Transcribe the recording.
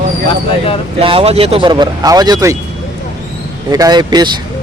नाही, आवाज येतो बरोबर, आवाज येतोय. हे काय पेश.